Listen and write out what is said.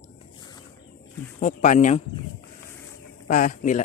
หกปานหยัง ป่านี่แหละ